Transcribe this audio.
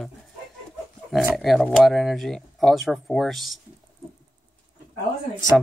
Alright, we got a Water Energy, Ultra Force, something.